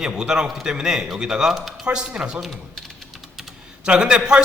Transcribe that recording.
못 알아먹기 때문에 여기다가 person이라 써주는 거예요. 자, 근데